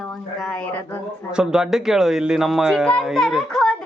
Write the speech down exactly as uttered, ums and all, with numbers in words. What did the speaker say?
ಲವಂಗ ಇರೋದೊಂದ್ಸಲ. ಸ್ವಲ್ಪ ದೊಡ್ಡ ಕೇಳು ಇಲ್ಲಿ ನಮ್ಮ ಇವ್ರು.